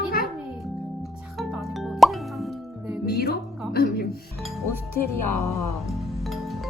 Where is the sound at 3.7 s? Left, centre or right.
Left.